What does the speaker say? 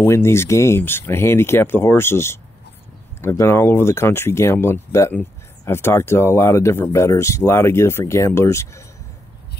Win these games. I handicap the horses. I've been all over the country gambling, betting. I've talked to a lot of different bettors, a lot of different gamblers.